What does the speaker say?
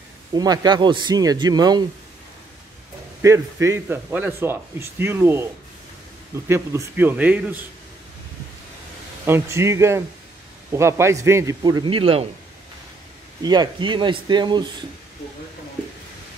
Uma carrocinha de mão perfeita, olha só, estilo do tempo dos pioneiros, antiga. O rapaz vende por milão. E aqui nós temos